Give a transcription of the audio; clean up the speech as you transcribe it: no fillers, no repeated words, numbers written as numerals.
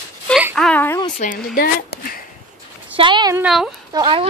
I almost landed that. Cheyenne, no. No, I